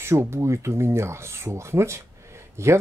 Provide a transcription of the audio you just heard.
Все будет у меня сохнуть. Я